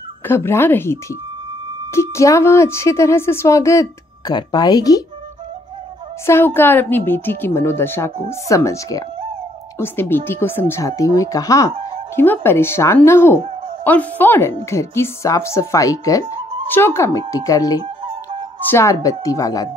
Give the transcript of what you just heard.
घबरा रही थी कि क्या वह अच्छी तरह से स्वागत कर पाएगी। साहूकार अपनी बेटी की मनोदशा को समझ गया। उसने बेटी को समझाते हुए कहा कि वह परेशान न हो और फौरन घर की साफ सफाई कर चौका मिट्टी कर ले। चार बत्ती वाला।